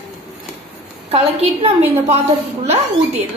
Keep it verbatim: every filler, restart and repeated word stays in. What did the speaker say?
கலக்கிட்டு நம்ம இந்த பாத்திரத்துக்குள்ள ஊத்திடலாம்.